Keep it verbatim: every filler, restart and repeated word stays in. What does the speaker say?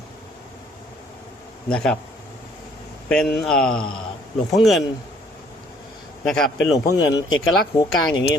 นะครับ เป็นเอ่อหลวงพ่อเงิน นะครับ เป็นหลวงพ่อเงินเอกลักษณ์หูกลางอย่างนี้